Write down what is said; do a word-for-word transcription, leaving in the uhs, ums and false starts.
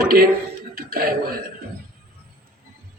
आता काय वय?